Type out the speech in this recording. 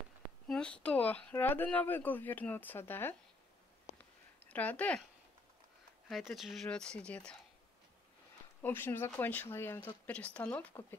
Ну что, рада на выгул вернуться, да? Рада? А этот жжет сидит. В общем, закончила я им тут перестановку.